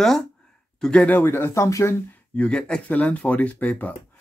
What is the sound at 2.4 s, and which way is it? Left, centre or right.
Speech, centre.